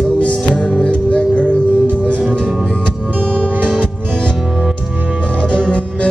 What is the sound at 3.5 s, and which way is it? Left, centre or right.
Music, right.